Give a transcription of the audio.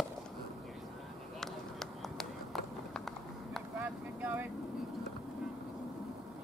Good, Brad, good going.